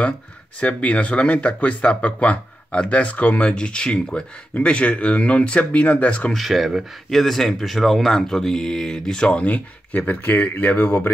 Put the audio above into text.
Si abbina solamente a questa app qua, a Dexcom G5, invece non si abbina a Dexcom Share. Io ad esempio ce l'ho un altro di Sony, che perché li avevo presi.